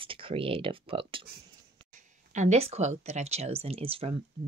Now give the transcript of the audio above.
Creative quote. And this quote that I've chosen is from